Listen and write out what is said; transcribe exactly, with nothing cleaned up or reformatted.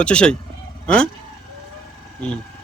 వచ్చేసాయి.